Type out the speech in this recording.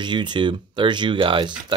YouTube. There's you guys.